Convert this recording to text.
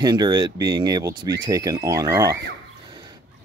Hinder it being able to be taken on or off.